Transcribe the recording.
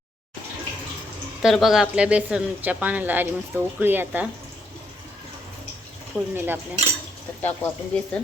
तर बघा, आपल्या बेसनच्या पाण्याला आली मस्त उकळी आता फोडणीला आपल्या. तर टाकू आपण बेसन.